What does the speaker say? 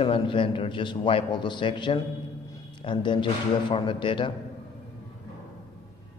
And vendor, just wipe all the section and then just do a format data.